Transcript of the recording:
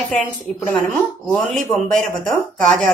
Friends, ఇప్పుడు మనము only Bombay రవ్వతో కాజాలు.